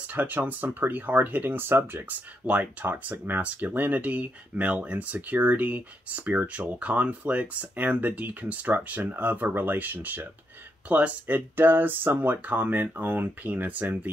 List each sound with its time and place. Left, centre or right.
0.1 s speech: right